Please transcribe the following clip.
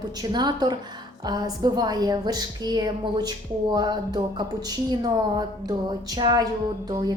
Капучинатор збиває вершки, молочко до капучино, до чаю, до